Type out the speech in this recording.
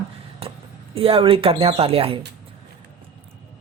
यावेळी करण्यात आले आहे.